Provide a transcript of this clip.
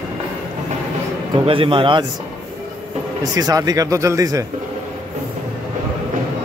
गोगा जी महाराज इसकी शादी कर दो जल्दी से।